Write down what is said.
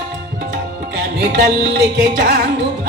చక్కని తల్లికి చాంగు.